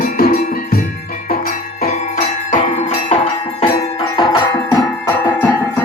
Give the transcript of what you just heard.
(no speech)